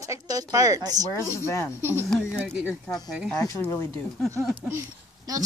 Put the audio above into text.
Check those parts. Where's the van? You're gonna get your cafe. I actually really do. No.